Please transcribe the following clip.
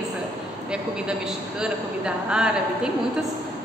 né, comida mexicana, comida árabe, tem muitas.